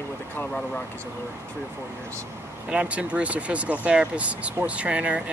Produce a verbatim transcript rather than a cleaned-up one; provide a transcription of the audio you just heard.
With the Colorado Rockies over three or four years. And I'm Tim Brewster, physical therapist, sports trainer,